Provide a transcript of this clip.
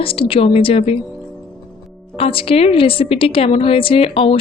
Just জমে যাবে। আজকের রেসিপিটি কেমন হয়েছে অবশ্যই।